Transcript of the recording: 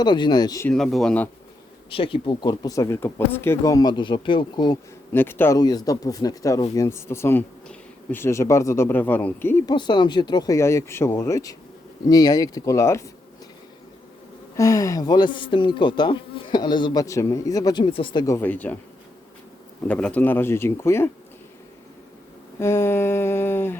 Rodzina jest silna, była na 3,5 korpusa wielkopolskiego, ma dużo pyłku, nektaru, jest dopływ nektaru, więc to są, myślę, że bardzo dobre warunki. I postaram się trochę jajek przełożyć. Nie jajek, tylko larw. Wolę system Nicota, ale zobaczymy i zobaczymy, co z tego wyjdzie. Dobra, to na razie dziękuję.